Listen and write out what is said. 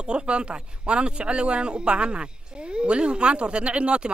Qurux badan tahay, waananu jecellay, waananu u baahannahay. Weli maanta horteedna cid noo.